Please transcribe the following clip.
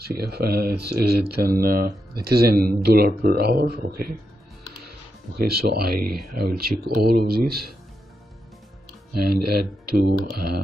CF, is it in it is in dollar per hour. Okay, so I will check all of these and add to.